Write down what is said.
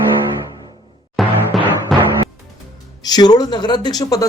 शिरोळ नगराध्यक्ष.